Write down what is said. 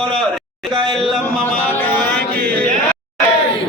Yellamma Mata key.